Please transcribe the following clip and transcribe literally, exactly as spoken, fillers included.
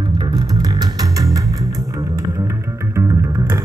(no speech)